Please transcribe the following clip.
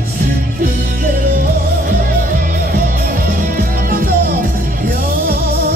싶은 대로. 한 번 더.